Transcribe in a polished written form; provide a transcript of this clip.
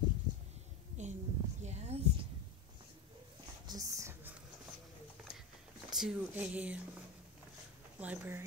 In Yazd, just to a library.